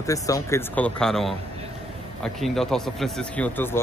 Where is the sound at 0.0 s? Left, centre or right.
Centre.